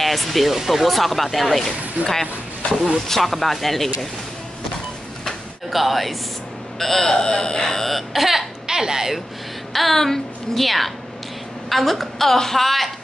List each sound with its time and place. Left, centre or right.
0.0 s speech: centre
5.7 s speech: centre
8.1 s speech: centre
8.6 s speech: centre
9.7 s a woman's voice: centre